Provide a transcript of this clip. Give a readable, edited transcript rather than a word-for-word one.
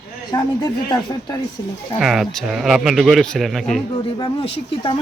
স্বামীদের জুতার ফ্যাক্টরি ছিল। আচ্ছা, আর আপনার একটু গরিব ছিলেন নাকি? আমি গরিব, আমি অশিক্ষিত। আমার।